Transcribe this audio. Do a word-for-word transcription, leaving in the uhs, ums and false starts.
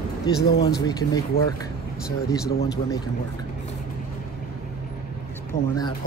These are the ones we can make work. So these are the ones we're making work. He's pulling out.